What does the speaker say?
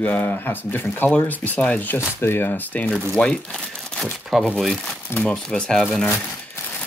Have some different colors besides just the standard white, which probably most of us have in our